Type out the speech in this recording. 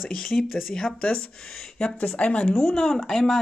Ich liebe das. Ich habe das einmal in Luna und einmal